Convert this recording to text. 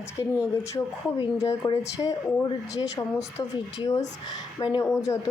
আজকে নিয়ে গেছি, ও খুব এনজয় করেছে। ওর যে সমস্ত ভিডিওস, মানে ও যত